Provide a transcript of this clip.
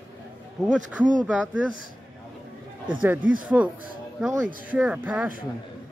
But what's cool about this is that these folks not only share a passion,